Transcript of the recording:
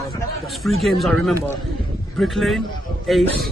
There's three games I remember: Brick Lane, Ace,